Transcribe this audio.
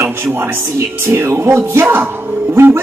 Don't you want to see it too? Well, yeah, we will.